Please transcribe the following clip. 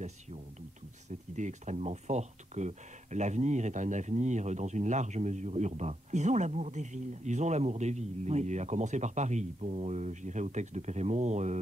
D'où toute cette idée extrêmement forte que l'avenir est un avenir dans une large mesure urbain. Ils ont l'amour des villes. Ils ont l'amour des villes, oui. Et à commencer par Paris. Bon, je dirais au texte de Perremont,